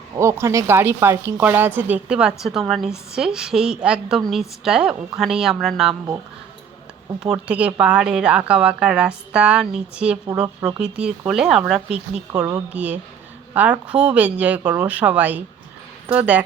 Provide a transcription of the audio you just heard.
ওখানে গাড়ি পার্কিং করা আছে, দেখতে পাচ্ছ তোমরা নিশ্চয়ই। সেই একদম নিচটায় ওখানেই আমরা নামবো। উপর থেকে পাহাড়ের আঁকা বাঁকা রাস্তা, নিচে পুরো প্রকৃতির কোলে আমরা পিকনিক করব গিয়ে, আর খুব এনজয় করব সবাই। তো দেখ।